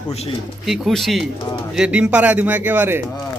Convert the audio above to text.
খুশি। কি খুশি যে ডিম পাড়ায় দিব একেবারে। হ্যাঁ।